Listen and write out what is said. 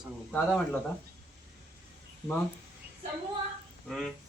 दादा म्हटलं होता मग.